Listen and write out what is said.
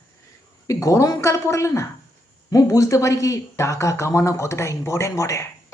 এই গরমকাল পড়লে না মু বুঝতে পারি কি টাকা কামানো কতটা ইম্পর্টেন্ট বটে।